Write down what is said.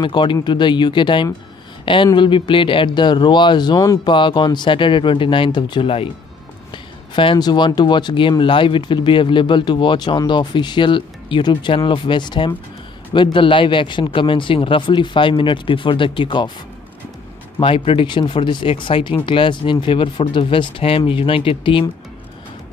According to the UK time and will be played at the Roazhon Park on Saturday 29th of July. Fans who want to watch game live, it will be available to watch on the official YouTube channel of West Ham, with the live action commencing roughly 5 minutes before the kickoff. My prediction for this exciting clash is in favor for the West Ham United team.